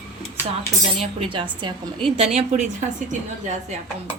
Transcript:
ಸಾಕು, ಧನಿಯಾ ಪುಡಿ ಜಾಸ್ತಿ ಹಾಕೊಂಬ. ಈ ಧನಿಯಾ ಪುಡಿ ಜಾಸ್ತಿ ತಿನ್ನೋರು ಜಾಸ್ತಿ ಹಾಕೊಂಬೋದು.